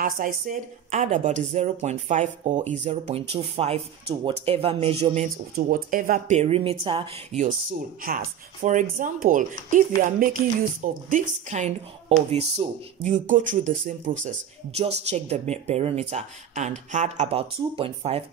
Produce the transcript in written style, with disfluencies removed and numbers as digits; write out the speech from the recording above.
As I said, add about 0.5 or a 0.25 to whatever measurement, to whatever perimeter your sole has. For example, if you are making use of this kind of a sole, you go through the same process. Just check the perimeter and add about 2.5.